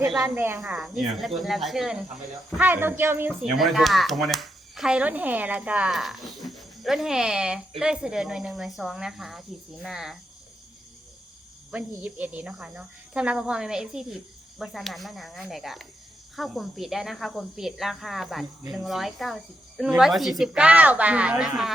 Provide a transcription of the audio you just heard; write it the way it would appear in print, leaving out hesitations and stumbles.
เพชรบ้านแดงค่ะ มีศิลปินรับเชิญค่ายโตเกียวมิวสิก ยังไม่ได้ แล้วก็ ส่งมาเนี่ย ไทยรถแห่แล้วก็ รถแห่เต้ยเสด็จหน่วย1หน่วย2นะคะที่สีมา วันที่21นี้เนาะค่ะเนาะสำหรับพ่อแม่แม่ FC ที่บริษัทนั้นมาหนางานใดก็ เข้ากลุ่มปิดได้นะคะกลุ่มปิดราคาบัตร190 149 บาทนะคะ